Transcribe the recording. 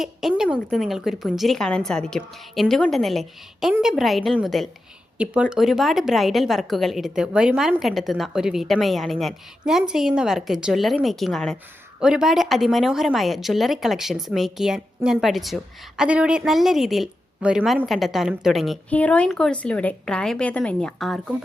എന്റെ മുഖത്ത് നിങ്ങൾക്കൊരു പുഞ്ചിരി കാണാൻ സാധിക്കും. എന്തുകൊണ്ടെന്നല്ലേ, എന്റെ ബ്രൈഡൽ മുതൽ ഇപ്പോൾ ഒരുപാട് ബ്രൈഡൽ വർക്കുകൾ എടുത്ത് വരുമാനം കണ്ടെത്തുന്ന ഒരു വീട്ടമ്മയാണ് ഞാൻ. ഞാൻ ചെയ്യുന്ന work jewellery making ആണ്. ഒരുപാട് അതിമനോഹരമായ jewellery collections make ചെയ്യാൻ ഞാൻ പഠിച്ചു. അതിലൂടെ നല്ല രീതിയിൽ വരുമാനം കണ്ടെത്താനും തുടങ്ങി. ഹീറോയിൻ കോഴ്സിലൂടെ പ്രായഭേദമന്യേ ആർക്കും.